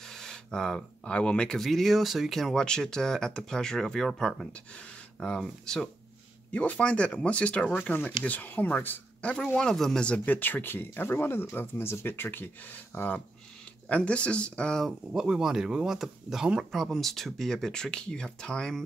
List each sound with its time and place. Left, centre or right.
0.0 s speech: centre
1.6 s speech: centre
6.5 s speech: left
9.5 s speech: centre
10.0 s speech: left
14.9 s speech: centre